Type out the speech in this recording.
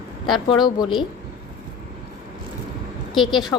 তারপরেও বলি, কেকে সব।